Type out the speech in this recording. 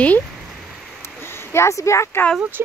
И аз си бях казал, че